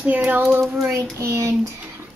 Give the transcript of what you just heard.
Smear it all over it and.